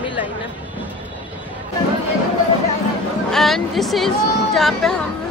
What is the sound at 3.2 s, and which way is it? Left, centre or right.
Speech, centre.